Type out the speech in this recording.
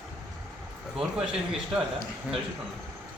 Pork പക്ഷേ എനിക്ക് ഇഷ്ടമല്ല, കഴിച്ചിട്ടുണ്ട്.